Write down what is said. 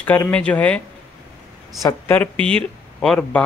लश्कर में जो है 70 पीर और